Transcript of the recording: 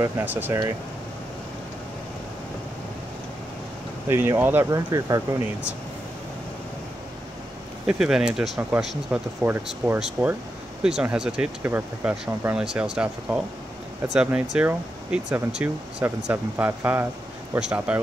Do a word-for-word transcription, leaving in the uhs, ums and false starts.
If necessary, leaving you all that room for your cargo needs. If you have any additional questions about the Ford Explorer Sport, please don't hesitate to give our professional and friendly sales staff a call at seven eight zero, eight seven two, seven seven five five or stop by.